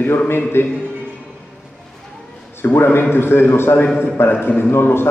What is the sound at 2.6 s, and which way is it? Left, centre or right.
A man's voice, left.